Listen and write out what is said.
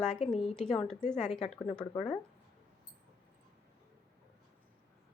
అలాగే నీట్గా ఉంటుంది శారీ కట్టుకున్నప్పుడు కూడా.